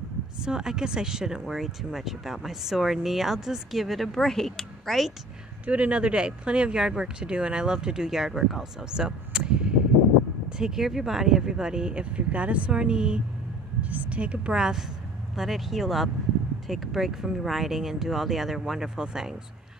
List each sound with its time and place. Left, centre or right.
0.4 s speech: centre
5.7 s speech: centre